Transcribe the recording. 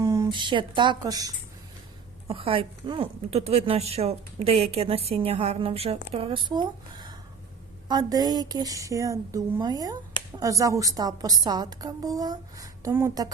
Ще також, хай, ну, тут видно, що деяке насіння гарно вже проросло, а деяке ще думає. Загуста посадка була, тому така.